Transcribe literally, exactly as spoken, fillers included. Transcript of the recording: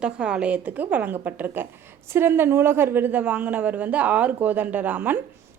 புத்தக ஆலயத்துக்கு வழங்கப்பட்டிருக்கு. சிறந்த நூலகர் விருதை வாங்கினவர் வந்து ஆர் கோதண்டராமன்.